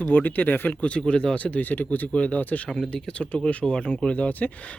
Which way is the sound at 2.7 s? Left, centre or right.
Centre.